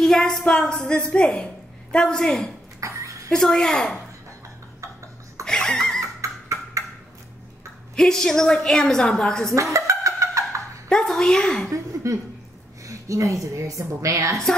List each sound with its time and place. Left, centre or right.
0.0 s a woman's voice: centre
2.8 s a sound: right
3.3 s a woman's voice: centre
5.4 s laughter: centre
6.2 s a sound: right
7.9 s a woman's voice: centre
9.6 s a sound: right
10.9 s a woman's voice: centre
11.7 s a woman's voice: right